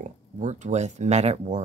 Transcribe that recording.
Worked with, met at work.